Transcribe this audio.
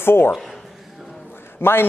4. My